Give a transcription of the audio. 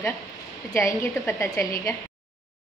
तो जाएंगे तो पता चलेगा।